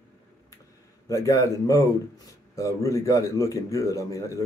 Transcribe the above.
That guy that mowed really got it looking good. I mean,